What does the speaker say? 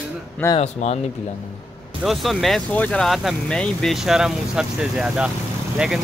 नहीं, उस्मान नहीं पिलाना। दोस्तों मैं सोच रहा था मैं ही बेशरम हूँ सबसे ज़्यादा, लेकिन।